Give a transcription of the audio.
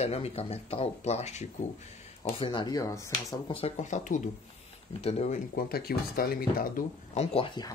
Cerâmica, metal, plástico, alvenaria, a Serra Saibro consegue cortar tudo, entendeu? Enquanto aqui você está limitado a um corte.